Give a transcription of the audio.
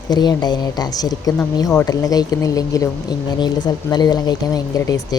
കറി ഉണ്ടായിന് കേട്ടാ. ശരിക്കും നമ്മൾ ഈ ഹോട്ടലിൽ നിന്ന് കഴിക്കുന്നില്ലെങ്കിലും ഇങ്ങനെയുള്ള സ്ഥലത്തു നിന്നെല്ലാം ഇതെല്ലാം കഴിക്കാൻ ഭയങ്കര ടേസ്റ്റ്.